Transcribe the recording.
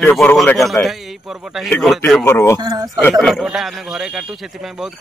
ପର୍ବ ଲେଖାଥାଏ। ଏଇ ପର୍ବଟା ହିଁ ଗୋଟିଏ ପର୍ବ। ଏଇ ପର୍ବଟା ଆମେ ଘରେ କାଟୁ, ସେଥିପାଇଁ ବହୁତ।